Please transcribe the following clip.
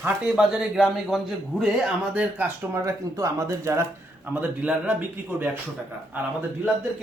হাটে বাজারে গ্রামে গঞ্জে ঘুরে আমাদের কাস্টমাররা কিন্তু আমাদের যারা আমাদের ডিলাররা বিক্রি করবে 100 টাকা, আর আমাদের ডিলারদেরকে।